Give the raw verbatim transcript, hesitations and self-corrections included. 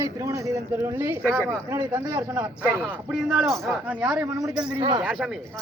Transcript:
திருமணம் செய்தேன் சொல்லி என்னுடைய தந்தையார் சொன்னார். அப்படி இருந்தாலும் நான் யாரை மணமுடித்தேன் தெரியுமா? யார் சாமி?